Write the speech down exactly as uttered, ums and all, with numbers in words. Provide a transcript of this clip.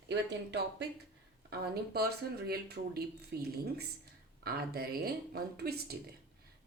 ಇವತ್ತಿನ ಟಾಪಿಕ್ ನಿಮ್ಮ person real true deep feelings. ಆದರೆ ಒಂದು ಟ್ವಿಸ್ಟ್ ಇದೆ.